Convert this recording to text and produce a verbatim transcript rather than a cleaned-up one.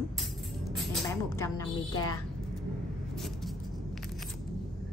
Em bán một trăm năm mươi k.